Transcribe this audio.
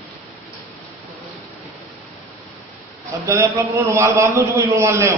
सब जने अपना अपना रुमाल बांध लो, जो कोई रुमाल ले।